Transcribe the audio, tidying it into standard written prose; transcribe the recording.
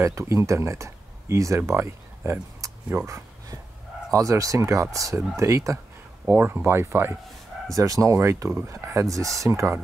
To internet, either by your other SIM card's data or Wi-Fi. There's no way to add this SIM card.